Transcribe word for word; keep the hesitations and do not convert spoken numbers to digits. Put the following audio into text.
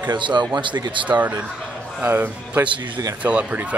Because uh, once they get started, uh, place is usually gonna fill up pretty fast.